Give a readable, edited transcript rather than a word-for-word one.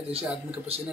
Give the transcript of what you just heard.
जैसे आदमी का पसीना।